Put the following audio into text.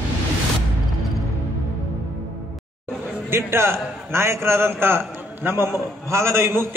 ದಿಟ್ಟ ನಾಯಕರಾದಂಥ ನಮ್ಮ ಭಾಗದ ವಿಮುಕ್ತಿ.